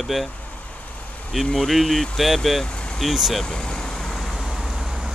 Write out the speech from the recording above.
In morili tebe in sebe.